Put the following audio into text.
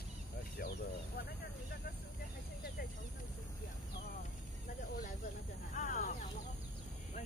那小的。我那个你那个现在还现在在床上睡觉。哦，那个 O level 那个哈。啊。